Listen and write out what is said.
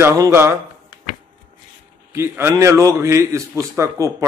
चाहूंगा कि अन्य लोग भी इस पुस्तक को।